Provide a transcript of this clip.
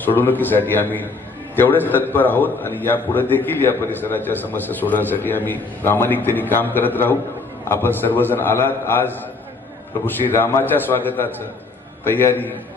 सोडवणुकीसाठी आम्ही तेवढेच तत्पर आहोत आणि यापुढे देखील या परिसराच्या समस्या सोडवण्यासाठी आम्ही प्रामाणिकतेने काम करत राहू. आपण सर्वजण आलात. आज प्रभू श्री रामाच्या स्वागताचं तयारी.